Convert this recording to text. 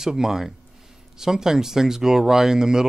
Of mind. Sometimes things go awry in the middle.